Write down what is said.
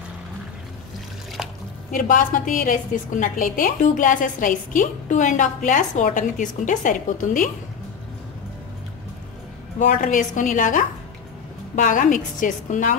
మీరు బాస్మతి రైస్ తీసుకున్నట్లయితే 2 గ్లాసెస్ రైస్కి 2.5 గ్లాస్ వాటర్ని తీసుకుంటే సరిపోతుంది. వాటర్ వేసుకొని ఇలాగా బాగా మిక్స్ చేసుకుందాము.